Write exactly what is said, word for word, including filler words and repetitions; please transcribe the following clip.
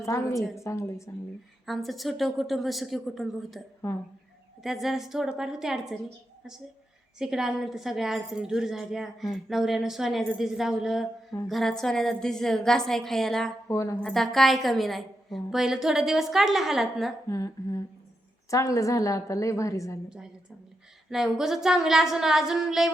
चांगली आहे, चांगलं आहे, चांगलं आहे. आमचं छोटं कुटुंब सुखी कुटुंब होतं. हां. त्यात जरा थोडंफार होत्या अडचणी. असं तिकडं आल्यानंतर सगळ्या अडचणी दूर झाल्या. हं. नवऱ्यानं सोन्याचं दिस धावलं, घरात सोन्याचा दिस घास आहे खायला. हो ना, हो. आता काय कमी नाही. हो. पहिलं थोडा दिवस काढला हालात ना. हम्म, हम्म. चांगलं झालं आता, लय भारी झालं. झालं चांगलं. नाही उगाच चांगलं असं ना अजून लय.